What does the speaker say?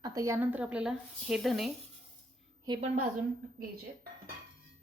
आता यानंतर आपल्याला हे धने हे पण भाजून घ्यायचे.